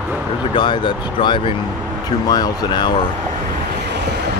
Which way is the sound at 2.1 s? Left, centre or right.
Left.